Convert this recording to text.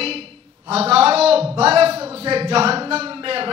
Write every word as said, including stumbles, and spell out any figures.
हजारों बरस उसे जहन्नम में।